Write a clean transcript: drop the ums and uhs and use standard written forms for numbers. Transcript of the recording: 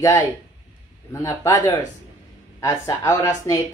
Mga fathers. At sa oras na ito,